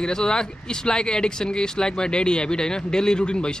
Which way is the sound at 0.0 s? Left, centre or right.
Centre.